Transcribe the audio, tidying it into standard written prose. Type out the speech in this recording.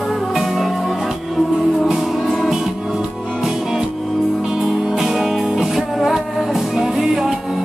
Eu quero é Maria.